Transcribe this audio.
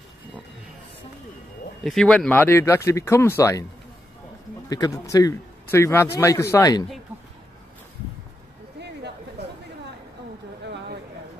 If you went mad, you'd actually become sane. Because the two mads make a sane. The theory that, but something about, oh, I don't know how it goes.